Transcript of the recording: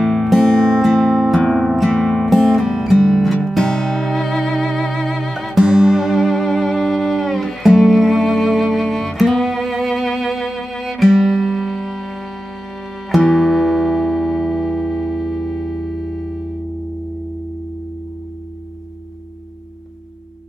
(no speech)